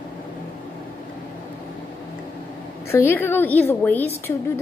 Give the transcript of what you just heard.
So you can go either ways to do